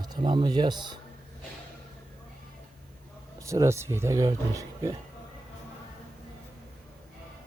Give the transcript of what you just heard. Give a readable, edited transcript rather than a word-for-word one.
Tamamlayacağız. Sırasıyla gördüğünüz gibi.